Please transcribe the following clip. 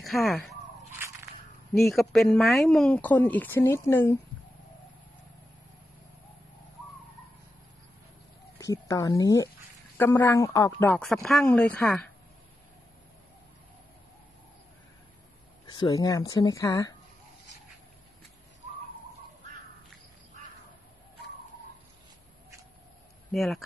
ค่ะ นี่ก็เป็นไม้มงคลอีกชนิดหนึ่ง ที่ตอนนี้กำลังออกดอกสะพรั่งเลยค่ะ สวยงามใช่ไหมคะ เนี่ยแหละ